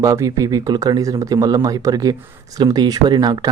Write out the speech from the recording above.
Bavi, PV Kulkarni, Shrimati Mallamma Hippargi, Shrimati Eshwari.